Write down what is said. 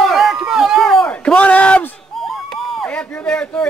Come on, Abs! Amp, you're there at 3.